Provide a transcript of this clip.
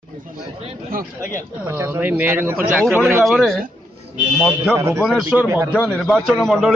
ଭାଇ, ମେୟରଙ୍କ ଉପରେ ଯେଉଁଭଳି ଭାବରେ ମଧ୍ୟ ଭୁବନେଶ୍ୱର ମଧ୍ୟ ନିର୍ବାଚନ ମଣ୍ଡଳୀ।